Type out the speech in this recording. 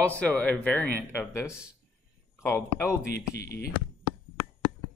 Also a variant of this called LDPE.